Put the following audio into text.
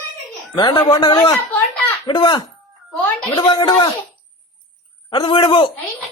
വേണ്ട, പോണ്ട, ഇങ്ങോട്ട് വാ, ഇങ്ങോട്ട് വാ, ഇങ്ങോട്ട് വാ, ഇങ്ങോട്ട് വാ. അടുത്ത വീട് പോ.